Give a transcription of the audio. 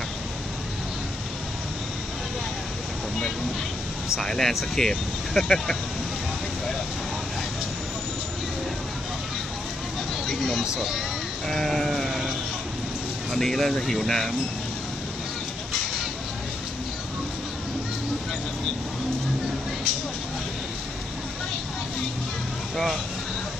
ผมเป็น สาย landscape ปิ้งนมสด ตอนนี้เริ่มจะหิวน้ำ ก็